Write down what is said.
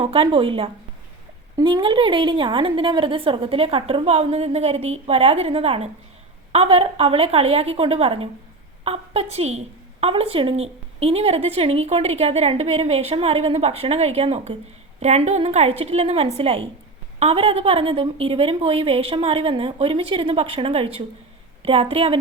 നോക്കാൻ പോയില്ല. നിങ്ങളുടെ ഇടയിൽ ഞാൻ എന്തിനാ വെറുതെ സ്വർഗത്തിലെ കട്ടുറുമ്പാവുന്നതെന്ന് കരുതി വരാതിരുന്നതാണ്. അവർ അവളെ കളിയാക്കിക്കൊണ്ട് പറഞ്ഞു. അപ്പച്ചി. അവൾ ചിണുങ്ങി. ഇനി വെറുതെ ചിണുങ്ങിക്കൊണ്ടിരിക്കാതെ രണ്ടുപേരും വേഷം മാറി വന്ന് ഭക്ഷണം കഴിക്കാൻ നോക്ക്. രണ്ടും ഒന്നും കഴിച്ചിട്ടില്ലെന്ന് മനസ്സിലായി. അവരത് പറഞ്ഞതും ഇരുവരും പോയി വേഷം മാറി വന്ന് ഒരുമിച്ചിരുന്ന് ഭക്ഷണം കഴിച്ചു. രാത്രി അവൻ.